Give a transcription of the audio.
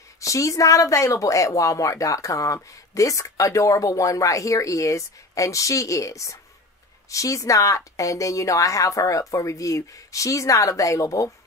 She's not available at Walmart.com. This adorable one right here is, and she is. She's not, and then, you know, I have her up for review. She's not available.